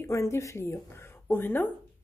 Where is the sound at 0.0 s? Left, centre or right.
Left.